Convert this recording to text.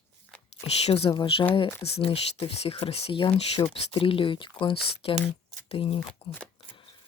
Що заважає знищити всіх росіян, що обстрілюють Костянтинівку?